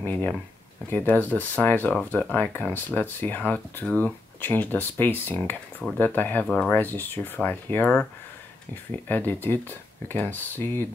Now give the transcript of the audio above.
Medium. Okay, that's the size of the icons. Let's see how to change the spacing. For that I have a registry file here. If we edit it, you can see